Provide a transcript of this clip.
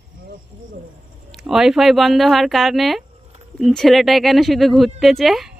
Wifi বন্ধ হওয়ার কারণে ছেলেটা এখানে শুধু ঘুরতেছে।